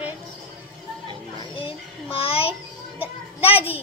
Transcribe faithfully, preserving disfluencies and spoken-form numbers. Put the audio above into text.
And my daddy.